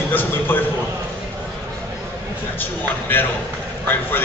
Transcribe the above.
That's what we play for. Got you on metal right before the